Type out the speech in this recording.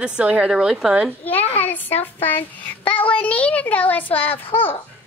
The silly hair, they're really fun. Yeah, it's so fun. But we need to know is what hole.